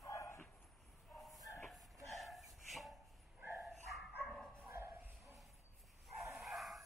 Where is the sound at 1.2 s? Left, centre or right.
Centre.